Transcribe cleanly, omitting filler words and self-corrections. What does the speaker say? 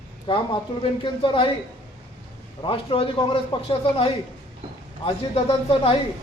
काम अतुल बेनकेंचं नाही, राष्ट्रवादी काँग्रेस पक्षाचं नाही, अजितदादांचं नाही.